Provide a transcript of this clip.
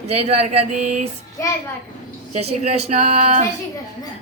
Jay Dwarkadhish. Jay Dwarka. Jay Shri Krishna. Jay Shri Krishna.